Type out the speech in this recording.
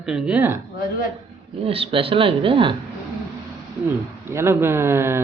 கிழங்கு வறுவல். ஏன் ஸ்பெஷலாக இருக்குது? எல்லாம்.